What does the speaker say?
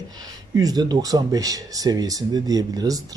%95 seviyesinde diyebiliriz.